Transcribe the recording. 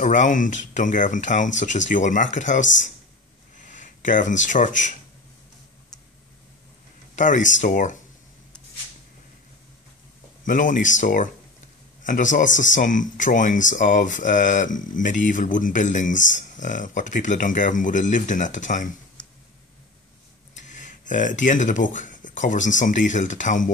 Around Dungarvan town, such as the Old Market House, Garvan's Church, Barry's Store, Maloney's Store, and there's also some drawings of medieval wooden buildings, what the people of Dungarvan would have lived in at the time. The end of the book covers in some detail the town